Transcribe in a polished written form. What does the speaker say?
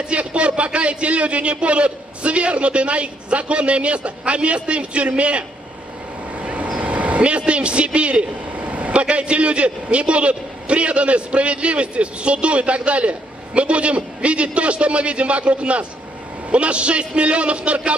Тех пор, пока эти люди не будут свергнуты на их законное место, а место им в тюрьме, место им в Сибири, пока эти люди не будут преданы справедливости, суду и так далее, мы будем видеть то, что мы видим вокруг нас. У нас 6 миллионов наркоманов.